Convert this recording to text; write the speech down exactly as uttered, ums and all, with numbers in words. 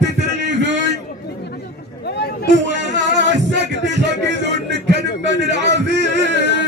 تترغيفي واسك دي خقيذون كان من العافية.